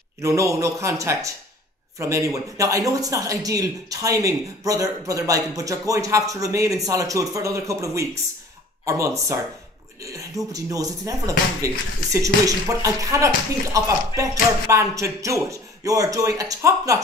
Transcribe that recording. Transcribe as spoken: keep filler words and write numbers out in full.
You know, no, no contact from anyone. Now, I know it's not ideal timing, brother, brother Michael, but you're going to have to remain in solitude for another couple of weeks or months, sir. Nobody knows. It's an ever-evolving situation, but I cannot think of a better man to do it. You are doing a top-notch